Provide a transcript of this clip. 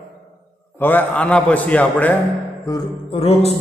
હવે આના પછી આપણે વૃક્ષ.